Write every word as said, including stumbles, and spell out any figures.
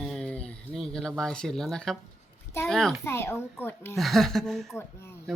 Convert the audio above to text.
นี่จะระบายเสร็จแล้วนะครับ เจ้าหญิงใส่องค์กฎไง วงกฎไง